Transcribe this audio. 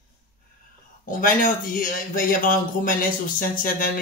On va leur dire, il va y avoir un gros malaise au sein de certaines.